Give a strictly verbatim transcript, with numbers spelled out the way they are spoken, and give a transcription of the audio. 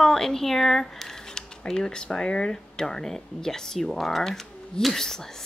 In here. Are you expired? Darn it. Yes, you are. Useless.